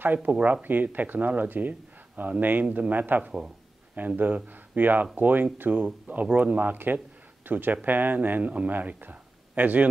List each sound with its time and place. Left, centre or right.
0.0 s speech: right
3.3 s speech: centre
4.0 s speech: right